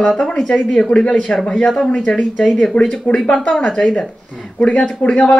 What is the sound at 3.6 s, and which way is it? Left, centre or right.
Speech, left.